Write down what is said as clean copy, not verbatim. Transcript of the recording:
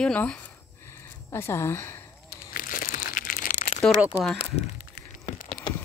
Yun oh. Asa? Turo ko ha.